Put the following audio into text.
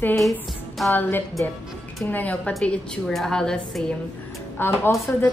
Face Lip Dip. Tingnan nyo, pati itsura, halos same. Also, the